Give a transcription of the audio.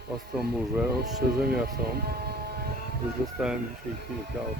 Ostrą burzę, ostrzeżenia są. Już dostałem dzisiaj kilka.